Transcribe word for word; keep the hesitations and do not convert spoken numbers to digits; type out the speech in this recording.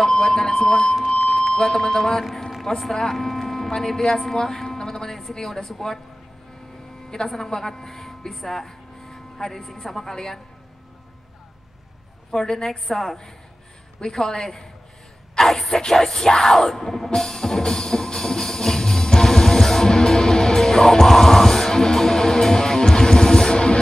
Buat kalian semua, buat teman-teman, Kostra, panitia semua, teman-teman yang sini yang udah support. Kita senang banget bisa hadir di sini sama kalian. For the next song, we call it Execution! Come on!